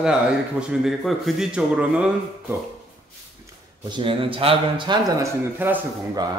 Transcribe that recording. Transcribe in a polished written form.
이렇게 보시면 되겠고요. 그 뒤쪽으로는 또 보시면은 작은 차 한잔 할 수 있는 테라스 공간.